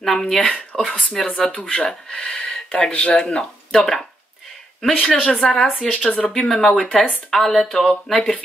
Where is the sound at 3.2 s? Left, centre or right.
Centre.